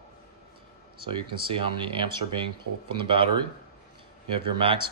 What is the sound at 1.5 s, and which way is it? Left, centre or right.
Speech, centre.